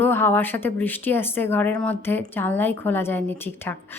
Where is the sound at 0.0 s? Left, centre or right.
Centre.